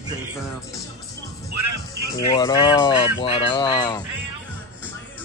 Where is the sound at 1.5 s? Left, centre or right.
Right.